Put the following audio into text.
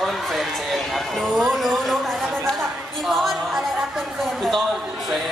ต้นเฟรมเจมส์ครับผม รู้รู้รู้ไหมจะเป็นระดับพี่ต้นอะไรนะเป็นเฟรม พี่ต้นเฟร